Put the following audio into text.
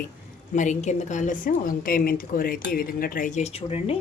మరి ఇంకెందుకు ఆలస్యం, వంకాయ మెంతికూర అయితే ఈ విధంగా ట్రై చేసి చూడండి.